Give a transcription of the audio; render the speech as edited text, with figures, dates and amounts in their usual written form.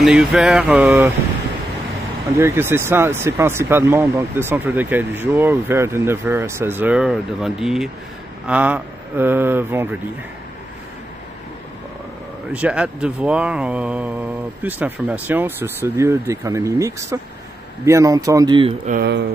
On est ouvert, on dirait que c'est ça, c'est principalement donc le centre d'accueil du jour, ouvert de 9h à 16h, de lundi à vendredi. J'ai hâte de voir plus d'informations sur ce lieu d'économie mixte. Bien entendu,